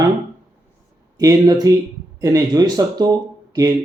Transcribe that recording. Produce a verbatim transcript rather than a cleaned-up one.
એ નથી એને જોઈ શકતો કે.